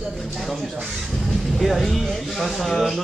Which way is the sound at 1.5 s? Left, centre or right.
Centre.